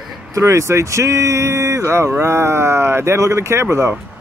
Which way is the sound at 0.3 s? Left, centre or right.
Right.